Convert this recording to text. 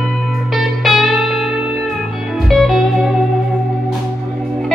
(no speech)